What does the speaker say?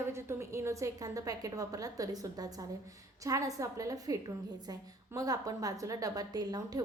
ऐवजी तुम्ही इनोचं एखादं पॅकेट वापरला तरीसुद्धा चालेल. छान असं आपल्याला फेटून घ्यायचं आहे. मग आपण बाजूला डबा तेल लावून ठेवू.